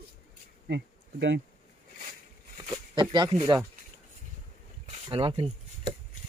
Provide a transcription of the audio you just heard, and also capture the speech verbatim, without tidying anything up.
Nih, pegang. Tapi aku dah. Anu akan.